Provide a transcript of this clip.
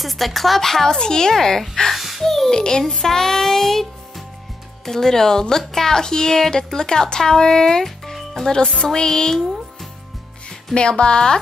This is the clubhouse here. The inside, the little lookout here, the lookout tower, a little swing, mailbox.